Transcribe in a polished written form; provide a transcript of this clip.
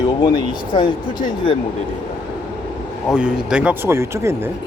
요번에 24년 full change된 모델이에요. 이 냉각수가 이쪽에 있네.